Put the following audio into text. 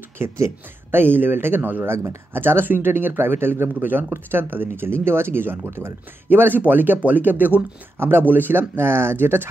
ক্ষেত্রে, তাই এই লেভেলটাকে নজর রাখবেন। আর যারা সুইং ট্রেডিংয়ের প্রাইভেট টেলিগ্রাম গ্রুপে জয়েন করতে চান তাদের নিচে লিঙ্ক দেওয়া আছে, গিয়ে জয়েন করতে পারেন। এবার আসি পলিক্যাব। পলিক্যাব দেখুন, আমরা বলেছিলাম যেটা